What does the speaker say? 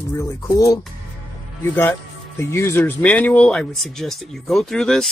Really cool. You got the user's manual. I would suggest that you go through this.